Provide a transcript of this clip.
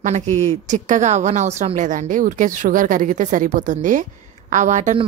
మనకి చిక్కగా అవ్వనవసరం లేదండి, ఊరికే షుగర్ కరిగితే సరిపోతుంది. ఆ వాటర్ని.